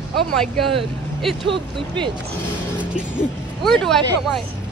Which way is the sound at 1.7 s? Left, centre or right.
Right.